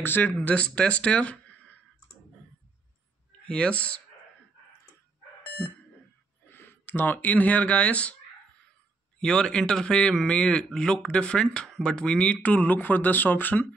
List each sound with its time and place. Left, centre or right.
0.0 s speech: left
0.4 s speech: left
3.4 s speech: left
5.6 s speech: left
6.5 s speech: left
9.2 s speech: centre; by 13.7 s left